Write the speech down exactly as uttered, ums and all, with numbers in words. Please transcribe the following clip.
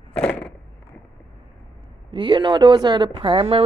Do you know those are the primary